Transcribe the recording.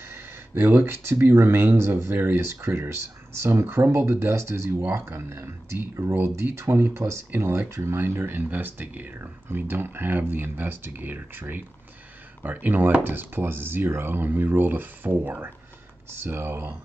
They look to be remains of various critters. Some crumble to dust as you walk on them. Roll d20 plus intellect, reminder, investigator. We don't have the investigator trait. Our intellect is plus 0, and we rolled a 4. So